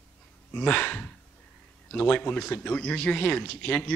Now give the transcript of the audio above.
And the white woman said, don't use your hands. You can't use